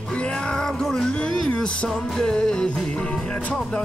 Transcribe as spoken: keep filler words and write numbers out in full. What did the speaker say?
Yeah, I'm gonna leave you someday. I talk.